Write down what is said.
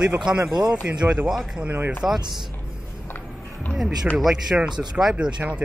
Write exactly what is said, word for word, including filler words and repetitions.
Leave a comment below if you enjoyed the walk. Let me know your thoughts. And be sure to like, share, and subscribe to the channel if you